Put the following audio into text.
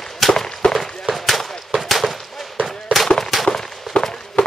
Yeah, that's like, might be there.